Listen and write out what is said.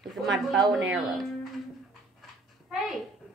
Look at my bow and arrow. Hey.